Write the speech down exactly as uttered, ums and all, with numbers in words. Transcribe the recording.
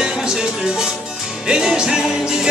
My sister. In his hands he's